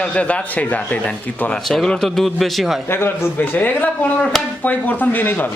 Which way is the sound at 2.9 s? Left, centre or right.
Left.